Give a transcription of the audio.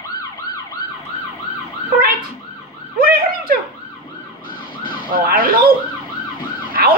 Right. Where are you heading to? Oh, I don't know. I